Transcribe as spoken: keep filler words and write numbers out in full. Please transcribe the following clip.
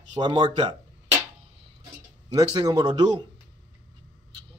So I marked that. Next thing I'm gonna do,